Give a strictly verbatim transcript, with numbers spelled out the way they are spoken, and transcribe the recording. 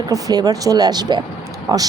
একটা ফ্লেভার চলে আসবে।